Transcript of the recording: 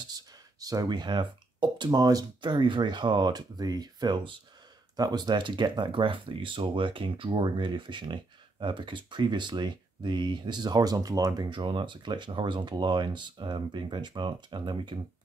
So we have optimized very, very hard the fills. That was there to get that graph that you saw working, drawing really efficiently, because previously this is a horizontal line being drawn, that's a collection of horizontal lines being benchmarked, and then we can